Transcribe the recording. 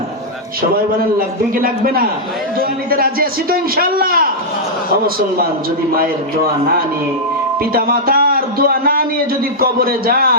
সবাই বলেন লাগবে কি লাগবে না? দোয়া নিতে রাজি আছি তো ইনশাআল্লাহ? ও মুসলমান, যদি মায়ের দোয়া না নিয়ে, পিতা মাতার দোয়া না নিয়ে যদি কবরে যায়।